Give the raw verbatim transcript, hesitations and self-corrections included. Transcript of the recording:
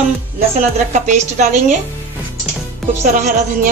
हम लहसुन अदरक का पेस्ट डालेंगे, खूब सारा हरा धनिया।